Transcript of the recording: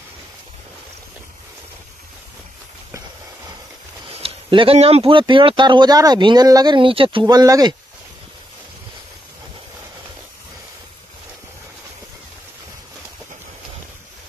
लेकिन जब पूरे पेड़ तर हो जा रहे, भींजन लगे, नीचे चुबन लगे।